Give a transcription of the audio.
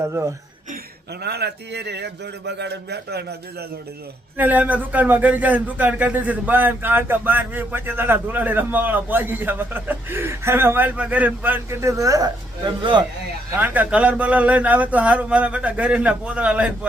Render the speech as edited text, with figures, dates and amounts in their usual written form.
જો અને આના તીરે એક જોડી બગાડે બેઠો, એના બીજા જોડે જો. એટલે અમે દુકાનમાં કરી જાય, દુકાન કરી દીધી, બાર કાળકા 12 20 25 દાડા ધુલાડી રમવા વાળા પહોંચી ગયા. અમે માલ પર કરીને બંધ કરી દીધું. તમે જો, કારણ કે કલર બલર લઈને આવે તો સારું, મારા બેટા ગરીબના પોતળા લઈને.